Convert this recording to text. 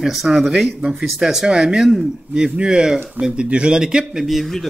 Merci André. Donc, félicitations à Amine. Bienvenue, ben, t'es déjà dans l'équipe, mais bienvenue de